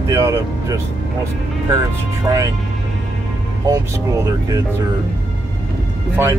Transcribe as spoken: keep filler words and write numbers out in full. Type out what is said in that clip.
They ought to just, most parents should try and homeschool their kids or find